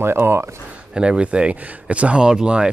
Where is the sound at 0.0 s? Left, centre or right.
Right.